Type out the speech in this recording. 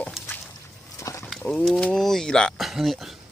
โอ้ยล่ะนี่